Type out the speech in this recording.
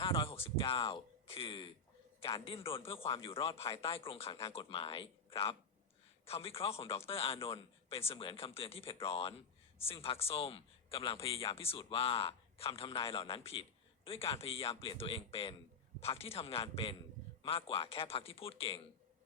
2569 คือ การดิ้นรนเพื่อความอยู่รอดภายใต้กรงขังทางกฎหมายครับ คำวิเคราะห์ของดรอานนท์เป็นเสมือนคำเตือนที่เผ็ดร้อน ซึ่งพรรคส้มกำลังพยายามพิสูจน์ว่าคำทำนายเหล่านั้นผิด ด้วยการพยายามเปลี่ยนตัวเองเป็นพรรคที่ทำงานเป็นมากกว่าแค่พรรคที่พูดเก่ง